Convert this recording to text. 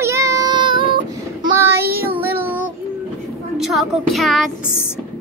You, my little Chococats.